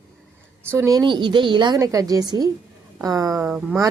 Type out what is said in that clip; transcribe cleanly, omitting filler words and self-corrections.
So నేను ఇదే ఇలాగనే కట్ చేసి.